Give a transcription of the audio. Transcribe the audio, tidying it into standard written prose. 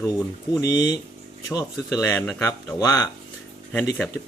รูนคู่นี้ชอบสวิตเซอร์แลนด์นะครับ แต่ว่า แฮนดิแคปที่